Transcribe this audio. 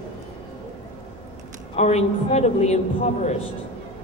Are incredibly impoverished.